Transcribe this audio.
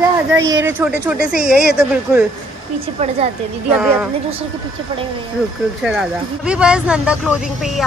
आजा, ये रे छोटे छोटे से ही है ये तो, बिल्कुल पीछे पड़ जाते हैं दीदी। अभी अपने दूसरे के पीछे पड़े हुए हैं। रुक रुक चल आजा। अभी बस नंदा क्लोथिंग पे ही।